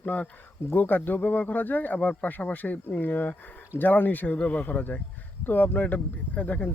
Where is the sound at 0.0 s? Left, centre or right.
Left.